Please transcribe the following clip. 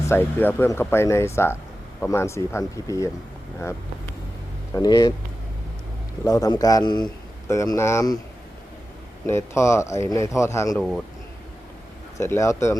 ใส่เกลือเพิ่มเข้าไปในสระประมาณ 4,000 ppm นะครับ ตอนนี้ เราทำการเติมน้ำ ในท่อทางดูด เสร็จแล้วเติม